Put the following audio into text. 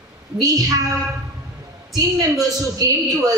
We have team members who came to us.